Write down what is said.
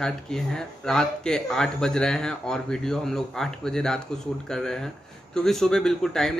Start किए हैं। रात के 8 बज रहे हैं और वीडियो हम लोग 8 बजे रात को शूट कर रहे हैं क्योंकि सुबह बिल्कुल टाइम।